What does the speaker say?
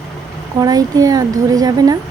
কড়াইতে আর ধরে যাবে না।